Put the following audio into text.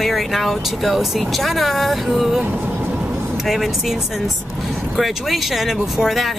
Right now to go see Jenna, who I haven't seen since graduation, and before that.